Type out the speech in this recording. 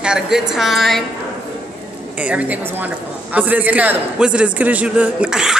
Had a good time. And everything was wonderful. Was it as good as you look?